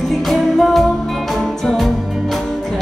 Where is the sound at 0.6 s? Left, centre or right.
Centre.